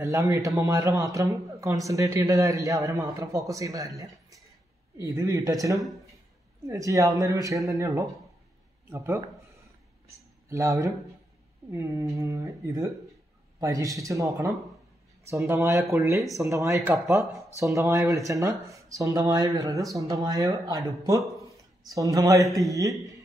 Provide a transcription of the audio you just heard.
എല്ലാം വീട്ടമ്മമാരുടെ മാത്രം കോൺസെൻട്രേറ്റ് ചെയ്യേണ്ട കാര്യമില്ല, അവരെ മാത്രം ഫോക്കസ് ചെയ്യേണ്ട കാര്യമില്ല. ഇത് വീട്ടച്ഛനും ചെയ്യാവുന്നൊരു വിഷയം തന്നെയുള്ളൂ. അപ്പോൾ എല്ലാവരും ഇത് പരീക്ഷിച്ച് നോക്കണം. സ്വന്തമായ കൊള്ളി, സ്വന്തമായ കപ്പ, സ്വന്തമായ വെളിച്ചെണ്ണ, സ്വന്തമായ വിറക്, സ്വന്തമായ അടുപ്പ്, സ്വന്തമായ തീ.